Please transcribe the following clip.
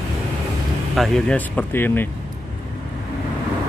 Akhirnya seperti ini.